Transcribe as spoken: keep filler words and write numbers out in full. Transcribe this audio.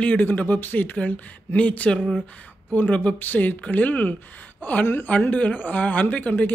வெளியிடுகின்ற வெப்சைட்கள், nature போன்ற வெப்சைட்களில் an அன்று அன்றைக்கன்றைக்கு.